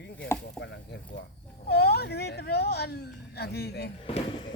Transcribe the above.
Ôi, duit ro ăn lagi.